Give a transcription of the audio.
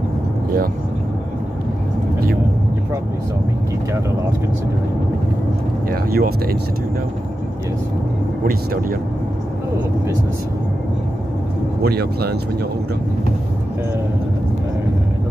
Yeah. You probably saw me geek out a lot considering. Yeah, are you off the institute now? Yes. What are you studying? Oh, business. What are your plans when you're older?